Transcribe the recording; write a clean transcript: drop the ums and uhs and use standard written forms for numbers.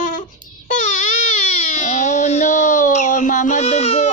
Oh no, Mama dugo.